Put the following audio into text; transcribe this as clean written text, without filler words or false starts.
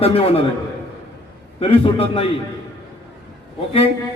कमी होणार आहे, तरी सुटत नाही. ओके.